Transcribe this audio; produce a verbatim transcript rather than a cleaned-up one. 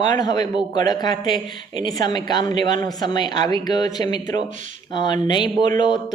પણ હવે બહુ કડક હાથે એની સામે કામ લેવાનો સમય આવી ગયો છે મિત્રો. નહીં બોલો.